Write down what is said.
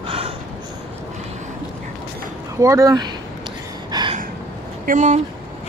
Water. Here, Mom.